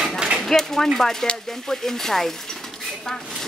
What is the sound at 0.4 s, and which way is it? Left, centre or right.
Speech, centre.